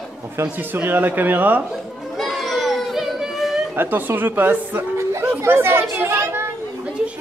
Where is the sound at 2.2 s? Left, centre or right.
Centre.